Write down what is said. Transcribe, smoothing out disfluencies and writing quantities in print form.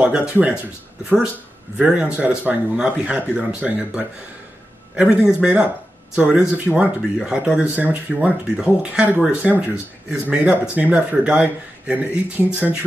I've got two answers. The first, very unsatisfying. You will not be happy that I'm saying it, but everything is made up. So it is if you want it to be. A hot dog is a sandwich if you want it to be. The whole category of sandwiches is made up. It's named after a guy in 18th century.